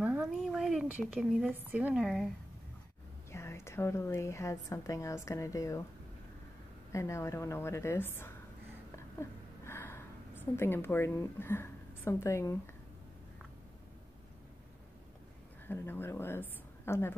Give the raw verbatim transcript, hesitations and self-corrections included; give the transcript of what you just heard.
Mommy, why didn't you give me this sooner? Yeah, I totally had something I was gonna do. And now I don't know what it is. Something important. Something, I don't know what it was. I'll never.